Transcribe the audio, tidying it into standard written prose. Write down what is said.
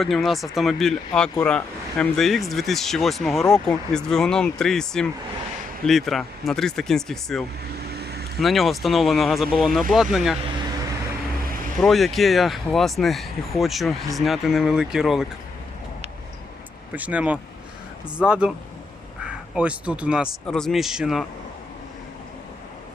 Сьогодні у нас автомобіль Acura MDX 2008 року із двигуном 3,7 літра на 300 кінських сил. На нього встановлено газобалонне обладнання, про яке я, власне, і хочу зняти невеликий ролик. Почнемо ззаду. Ось тут у нас розміщено.